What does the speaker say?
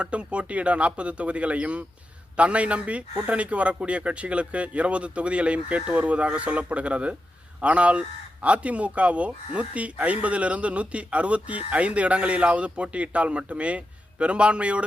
மட்டும் போட்டியிட 40 தொகுதிகளையும், தன்னை நம்பி கூட்டணிக்கு வரக்கூடிய கட்சிகளுக்கு 20 தொகுதிகளையும் கேட்டு வருவதாக சொல்லப்படுகிறது. ஆனால் அதிமுகவோ 150இலிருந்து 165 இடங்களிலாவது போட்டியிட்டால் மட்டுமே பெரும்பான்மையோடு.